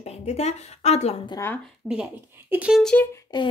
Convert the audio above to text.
Bəndi də adlandıra bilərik. İkinci.